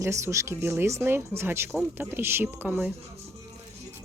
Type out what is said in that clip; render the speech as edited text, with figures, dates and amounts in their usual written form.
Для сушки білизни з гачком та прищіпками.